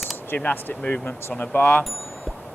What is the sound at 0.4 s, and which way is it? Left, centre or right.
Speech, left.